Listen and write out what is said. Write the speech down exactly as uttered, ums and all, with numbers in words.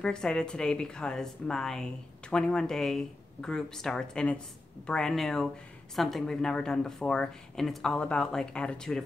Super excited today because my twenty-one day group starts and it's brand new, something we've never done before, and it's all about like attitude of